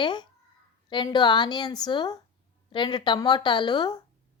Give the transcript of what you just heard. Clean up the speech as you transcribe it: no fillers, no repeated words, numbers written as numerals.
2 onions, 2 టమోటాలు.